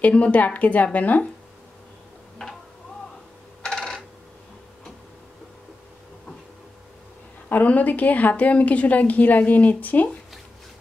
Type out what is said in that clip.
এর মধ্যে আটকে যাবে না। আর অন্যদিকে হাতেও আমি কিছুটা ঘি লাগিয়ে নিচ্ছি।